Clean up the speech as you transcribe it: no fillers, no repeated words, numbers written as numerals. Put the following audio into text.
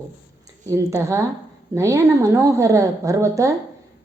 ಇಂತಹ ನಯನ ಮನೋಹರ ಪರ್ವತ.